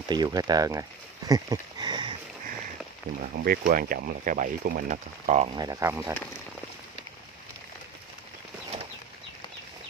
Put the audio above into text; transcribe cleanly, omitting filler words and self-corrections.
Tiêu hết trơn rồi. Nhưng mà không biết quan trọng là cái bẫy của mình nó còn hay là không thôi.